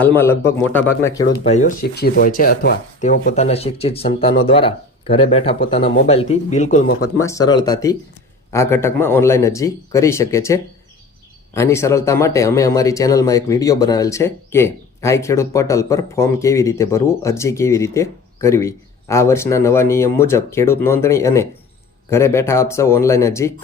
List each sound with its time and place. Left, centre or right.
0.0 s speech: centre
1.5 s speech: left
7.2 s speech: centre